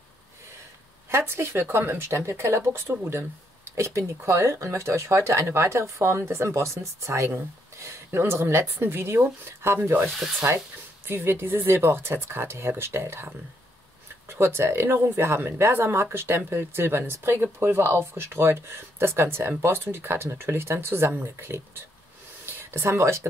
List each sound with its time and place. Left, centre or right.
1.1 s speech: right
10.0 s a sound: centre
11.1 s speech: right
14.3 s speech: right